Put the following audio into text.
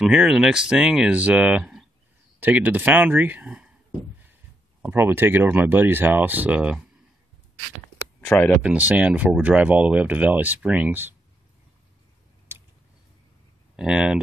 From here, the next thing is take it to the foundry. I'll probably take it over to my buddy's house, try it up in the sand before we drive all the way up to Valley Springs. And